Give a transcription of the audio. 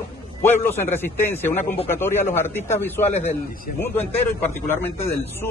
Pueblos en Resistencia, una convocatoria a los artistas visuales del mundo entero y particularmente del sur.